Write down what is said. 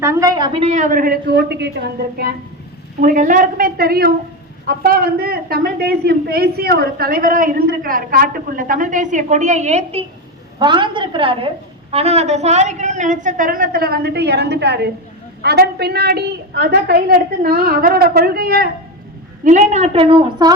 தங்கை அபிநயா அவர்களுக்கு ஓட்டு கேட்டு வந்திருக்கேன். உங்களுக்கு எல்லாருக்குமே தெரியும், அப்பா வந்து தமிழ் தேசியம் பேசிய ஒரு தலைவரா இருந்திருக்கிறாரு. காட்டுக்குள்ள தமிழ் தேசிய கொடியை ஏத்தி வாழ்ந்திருக்கிறாரு. ஆனா அதை சாதிக்கணும்னு நினைச்ச தருணத்துல வந்துட்டு இறந்துட்டாரு. அதன் பின்னாடி அதை கையில எடுத்து நான் அவரோட கொள்கைய நிலைநாட்டணும்.